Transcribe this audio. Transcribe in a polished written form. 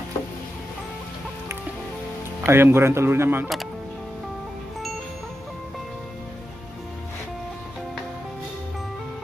Ayam goreng telurnya mantap.